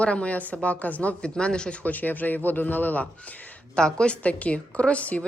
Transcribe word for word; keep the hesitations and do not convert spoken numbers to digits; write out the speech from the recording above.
Моя собака знов від мене щось хоче, я вже їй воду налила. Так, ось такі кросівочки.